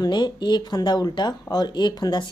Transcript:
हमने एक फंदा उल्टा और एक फंदा।